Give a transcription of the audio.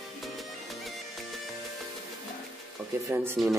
okay friends, నేను